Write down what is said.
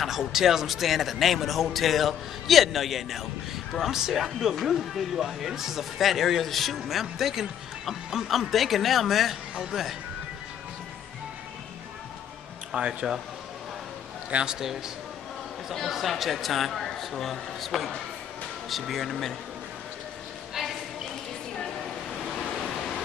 Of hotels I'm staying at, the name of the hotel. You know, you know. But I'm serious, I can do a music video out here. This is a fat area to shoot, man. I'm thinking now, man. I'll bet. All right, y'all. Downstairs. It's almost sound check time, so just wait. Should be here in a minute.